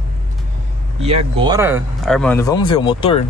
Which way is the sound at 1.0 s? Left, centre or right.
Centre.